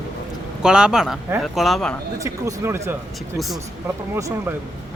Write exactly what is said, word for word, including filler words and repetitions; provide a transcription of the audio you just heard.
കൊളാബാണോ? കൊളാബാണോ? ഇത് ചിക്കൂസ് എന്ന് വിളിച്ചതാ. ചിക്കൂസ്. അവിടെ പ്രൊമോഷൻ ഉണ്ടായിരുന്നു.